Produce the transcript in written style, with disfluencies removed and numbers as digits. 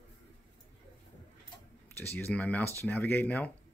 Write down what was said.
Just using my mouse to navigate now.